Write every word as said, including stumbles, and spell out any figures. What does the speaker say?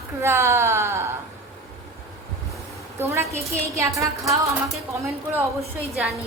কাঁকড়া। তোমরা কে কে এই কাঁকড়া খাও আমাকে কমেন্ট করে অবশ্যই জানিও।